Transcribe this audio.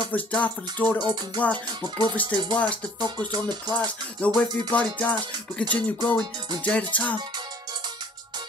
Others die for the door to open wide. My brothers stay wise, to focus on the prize. Though everybody dies, we continue growing one day at a time.